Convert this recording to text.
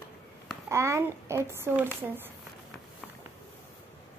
And its sources.